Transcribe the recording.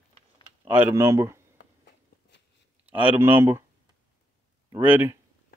Item number. Item number. Ready?